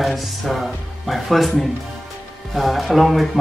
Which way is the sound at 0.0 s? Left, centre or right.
Centre.